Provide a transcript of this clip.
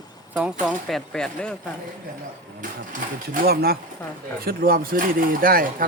2288เด้อค่ะ นะครับมันเป็นชุดรวมเนาะ ค่ะ ชุดรวมซื้อดีๆได้ทั้ง